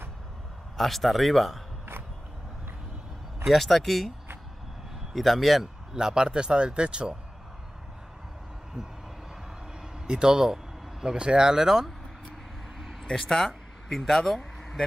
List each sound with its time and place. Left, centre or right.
0.7 s speech: centre
3.4 s speech: centre
5.1 s speech: centre
5.9 s speech: centre
10.0 s vehicle: centre
11.1 s speech: centre
13.0 s speech: centre